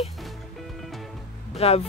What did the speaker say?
Bravo.